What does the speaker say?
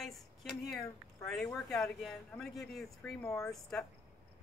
Guys, Kim here, Friday workout again. I'm going to give you three more step.